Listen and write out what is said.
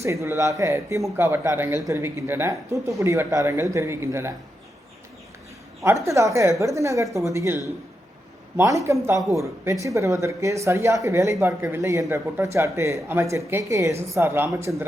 செய்துள்ளதாக திமுக வட்டாரங்கள் தெரிவிக்கின்றன, தூத்துக்குடி வட்டாரங்கள் தெரிவிக்கின்றன. அடுத்ததாக விருதுநகர் தொகுதியில் மாணிக்கம் தாகூர் வெற்றி பெறுவதற்கு சரியாக வேலை பார்க்கவில்லை என்ற குற்றச்சாட்டு அமைச்சர் KKSSR Ramachandran.